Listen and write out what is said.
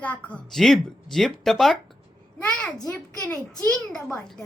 આખો. જીભ, જીભ ટપાક. ના ના, જીભ કે નહીં, ચીન દબાઈ.